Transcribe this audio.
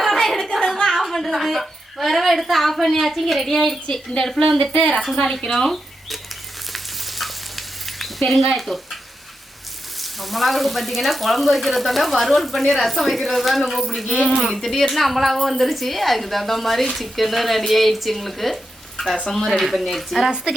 எடுக்கிறது தான் ஆஃப் பண்றது. வரவை எடுத்து ஆஃப் பண்ணியாச்சு. இங்கே ரெடி ஆயிடுச்சு. இந்த அடுப்புல வந்துட்டு ரசம் தாளிக்கிறோம். பெருங்காயத்தூள். அமலாவுக்கு பார்த்தீங்கன்னா குழம்பு வைக்கிறதோட வறுவல் பண்ணி ரசம் வைக்கிறது தான் ரொம்ப பிடிக்கும். இன்னைக்கு திடீர்னு அமலாவும் வந்துருச்சு. அதுக்கு தகுந்த மாதிரி சிக்கனும் ரெடி ஆயிடுச்சு. எங்களுக்கு ரசமும் ரெடி பண்ணியாச்சு. ரசத்துக்கு.